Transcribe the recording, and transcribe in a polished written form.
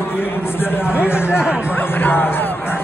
Be able to step out here in front of you guys.